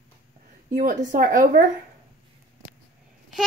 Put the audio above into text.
You want to start over?